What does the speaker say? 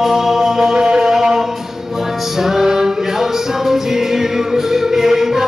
還尚有心跳，記得。